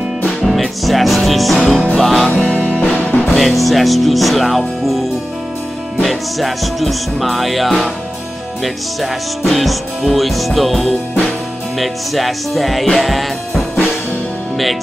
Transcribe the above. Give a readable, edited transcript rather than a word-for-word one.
Metsästyslupa, metsästyslaukku, metsästysmaja, metsästyspuisto, metsästäjä.